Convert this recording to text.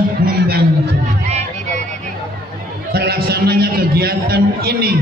Membantu terlaksananya kegiatan ini.